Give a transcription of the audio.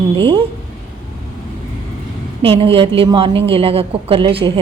నేను early morning ఇలాగ కుక్కర్లో.